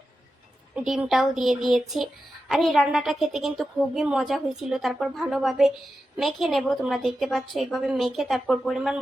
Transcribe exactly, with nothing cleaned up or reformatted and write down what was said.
ডিমটাও দিয়ে দিয়েছি। আর এই রান্নাটা খেতে কিন্তু খুবই মজা হয়েছিল। তারপর ভালোভাবে মেখে নেব, তোমরা দেখতে পাচ্ছ এইভাবে মেখে তারপর পরিমাণ।